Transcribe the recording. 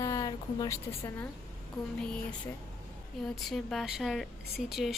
আর ঘুম আসতেছে না, ঘুম ভেঙে গেছে। এ হচ্ছে বাসার সিচুয়েশন।